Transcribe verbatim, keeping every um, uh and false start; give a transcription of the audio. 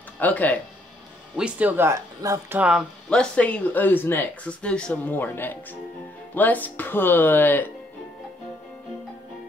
Okay, we still got enough time. Let's see who's next. Let's do some more next. Let's put...